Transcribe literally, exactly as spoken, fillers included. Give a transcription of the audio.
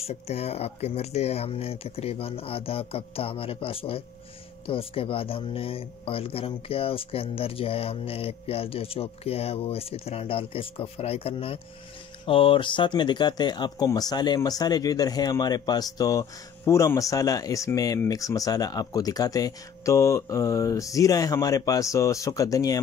सकते हैं, आपकी मर्ज़ी है। हमने तकरीबन आधा कप था हमारे पास ऑयल, तो उसके बाद हमने ऑयल गरम किया, उसके अंदर जो है हमने एक प्याज जो चॉप किया है वो इसी तरह डाल के इसको फ्राई करना है। और साथ में दिखाते हैं आपको मसाले। मसाले जो इधर है हमारे पास, तो पूरा मसाला इसमें मिक्स मसाला आपको दिखाते हैं। तो ज़ीरा है हमारे पास, सूखा धनिया।